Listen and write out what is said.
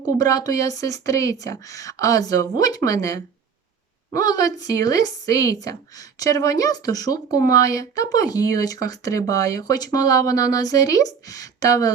Брату я сестриця, а зовуть мене, молодці, лисиця. Червонясту шубку має та по гілочках стрибає, хоч мала вона на зріст, та